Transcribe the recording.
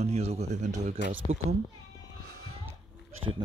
Man hier sogar eventuell Gas bekommen. Steht